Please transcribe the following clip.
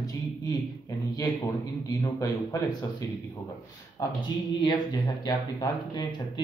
GE यानी ये कोण, इन तीनों का योगफल 180 डिग्री होगा। अब GEF जैसा कि आप निकाल चुके हैं 36।